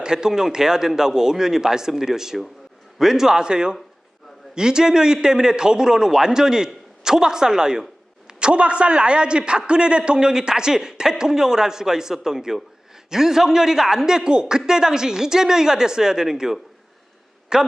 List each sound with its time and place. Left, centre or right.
0.0 s a man's voice: centre